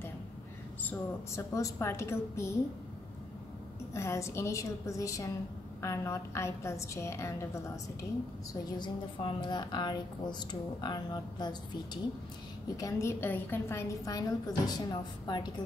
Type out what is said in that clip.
Them. So suppose particle P has initial position r naught I plus j and a velocity. So using the formula r equals to r naught plus vt, you can find the final position of particle.